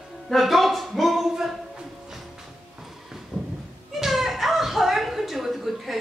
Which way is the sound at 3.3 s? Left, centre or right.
Centre.